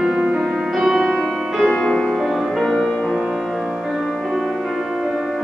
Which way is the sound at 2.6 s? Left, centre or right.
Centre.